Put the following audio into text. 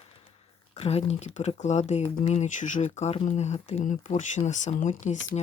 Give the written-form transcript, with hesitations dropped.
Крадніки, переклади і обміни чужої карми негативної, порчена самотність.